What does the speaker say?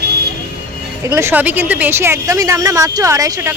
এগুলো সবই কিন্তু বেশি একদমই দাম না, মাত্র 250 টাকা।